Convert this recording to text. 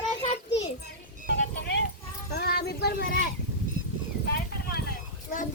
आम्ही बरोबर आहे.